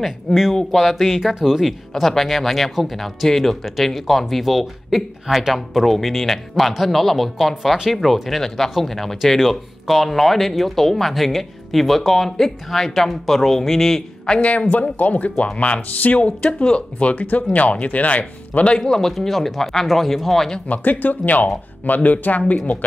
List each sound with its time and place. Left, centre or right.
0.3 s speech: centre
1.7 s speech: centre
14.7 s speech: left
15.4 s speech: left
15.9 s speech: left
18.9 s speech: centre
19.1 s speech: centre
20.6 s speech: left